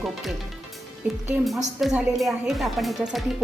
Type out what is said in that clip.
Cake इतके मस्त झालेले आहेत. आपण ह्याच्यासाठी.